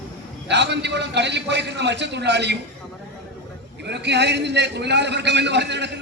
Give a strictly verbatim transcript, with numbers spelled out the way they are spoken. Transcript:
രാവന്തിയോളം കടലിൽ പോയിരിക്കുന്ന മത്സ്യത്തൊഴിലാളിയും ഇവരൊക്കെ ആയിരുന്നില്ലേ തൊഴിലാളി വർഗം എന്ന് പറഞ്ഞ് നടക്കുന്നത്?